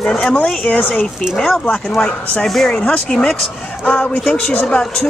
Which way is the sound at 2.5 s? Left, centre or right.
Centre.